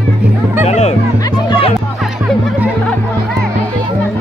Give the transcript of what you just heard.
चलो।